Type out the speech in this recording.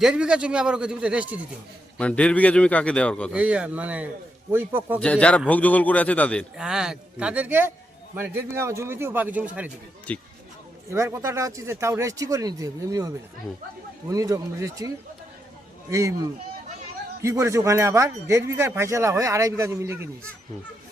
1.5 বিঘা জমি আবার ওকে দিবে, রেজিস্ট্রি দিতে হবে। মানে 1.5 বিঘা জমি কাকে দেওয়ার কথা? এই মানে ওই পক্ষ। যারা ভোগ দখল করে আছে তাদের। হ্যাঁ, তাদেরকে মানে 1.5 বিঘা আমার জমি দিয়ে বাকি জমি ছাড়িয়ে দেবে। ঠিক। এবার কথাটা হচ্ছে যে তাও রেজিস্ট্রি করে নিতে হবে, এমনি হবে না। উনি রেজিস্ট্রি এই কি করেছে, ওখানে আবার 1.5 বিঘার ফাইসলা হয়ে 2.5 বিঘা জমি লিখে নিয়েছে।